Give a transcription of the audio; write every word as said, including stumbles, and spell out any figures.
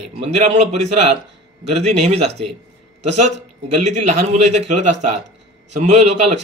मंदिरामुळे परिसरात गर्दी नेहमीच असते. तसंच गल्लीतील लहान मुलं इथं खेळत असतात. संभाव्य धोका लक्षात.